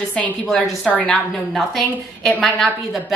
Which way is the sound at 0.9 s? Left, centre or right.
Centre.